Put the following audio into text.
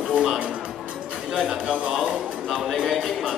顧問，亦都係能夠講流利嘅英文。